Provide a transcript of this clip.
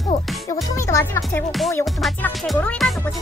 요거 토미도 마지막 재고고 요것도 마지막 재고로 해가지고.